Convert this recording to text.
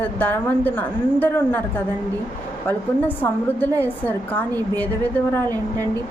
ధనవంతులు అందరూ ఉన్నారు కదండి, వాళ్ళకున్న సమృద్ధిలో వేస్తారు. కానీ భేద విధవరాలు ఏంటండి?